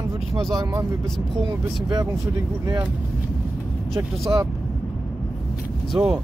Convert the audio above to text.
Würde ich mal sagen, machen wir ein bisschen Promo, ein bisschen Werbung für den guten Herrn. Checkt das ab. So.